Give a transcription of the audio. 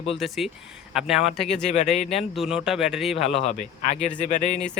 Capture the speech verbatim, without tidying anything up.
বলতেছি, আপনি আমার থেকে যে ব্যাটারি নেন দুটোটা ব্যাটারি ভালো হবে। আগের যে ব্যাটারি নিছেন।